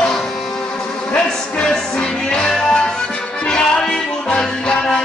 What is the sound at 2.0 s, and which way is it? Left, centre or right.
Music, centre.